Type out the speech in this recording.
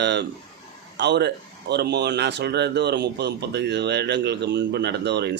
அவர் ஒரு நான் சொல்கிறது ஒரு 30-35 வருடங்களுக்கு முன்பு நடந்த ஒரு.